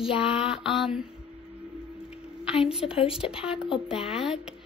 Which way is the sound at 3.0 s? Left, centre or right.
Centre.